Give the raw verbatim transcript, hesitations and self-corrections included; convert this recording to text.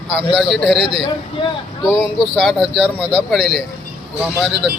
आमदार जी ठहरे थे तो उनको साठ हजार मदा पड़े ले, जो हमारे।